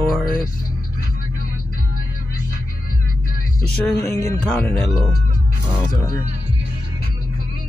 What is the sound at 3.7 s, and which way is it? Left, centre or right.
Music, centre.